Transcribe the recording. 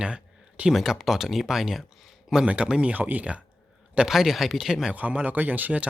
นะ ที่เหมือนกับต่อจากนี้ไปเนี่ย มันเหมือนกับไม่มีเขาอีกอะ แต่ไพ่ The High Priestess หมายความว่าเราก็ยังเชื่อใจ